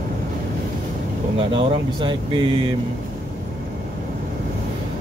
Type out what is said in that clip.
Kalau nggak ada orang bisa high beam.